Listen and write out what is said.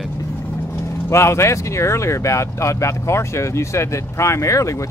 Well, I was asking you earlier about the car shows, and you said that primarily what